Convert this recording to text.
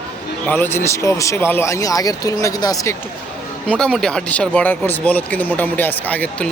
ভালো জিনিসকে অবশ্যই ভালো। আমি আগের তুলনায় কিন্তু আজকে একটু মোটামুটি হাড্ডিসার বর্ডার কোর্স বলদ কিন্তু মোটামুটি আজকে আগের তুলনায়।